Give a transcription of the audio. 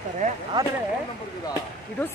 ಆದರೆ ಇದು.